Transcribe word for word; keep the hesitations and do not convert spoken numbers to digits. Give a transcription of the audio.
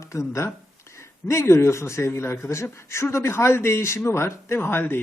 Yaptığında ne görüyorsun sevgili arkadaşım? Şurada bir hal değişimi var. Değil mi? Hal değişimi.